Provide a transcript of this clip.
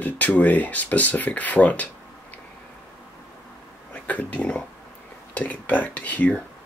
To a specific front. I could, you know, take it back to here.